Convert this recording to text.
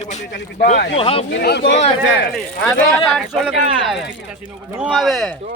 આવે 1200 લગન આવે, નો આવે.